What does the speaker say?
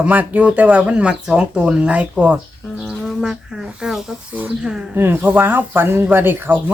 มักอยู่แต่ว่ามันมักสองตัวนั่นหลายกว่า อ๋อมัก59กับ05 เพราะว่าเฮาฝันว่าได้เข้า